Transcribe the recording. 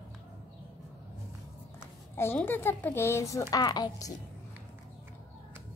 Ainda tá preso. Ah, aqui.